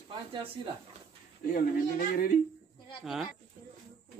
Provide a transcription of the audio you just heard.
Pancasila. Iya, lebih lagi ready. Hah?